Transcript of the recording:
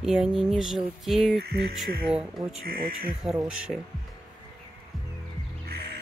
И они не желтеют, ничего. Очень-очень хорошие.